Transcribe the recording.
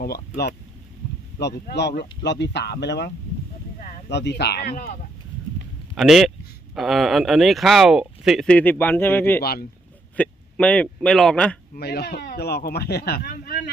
รอบที่สามไปแล้วมั้ง รอบที่สาม อันนี้ข้าว40 วันใช่ไหมพี่ 40วัน ไม่หลอกนะ ไม่หลอกจะหลอกเขาไหมอะ เอา